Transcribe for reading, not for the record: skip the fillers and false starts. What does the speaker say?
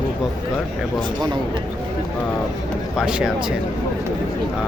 বক্কর এবং পাশে আছেন।